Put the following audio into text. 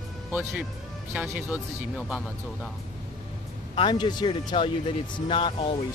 或去相信说自己没有办法做到。 I'm just here to tell you that it's not always.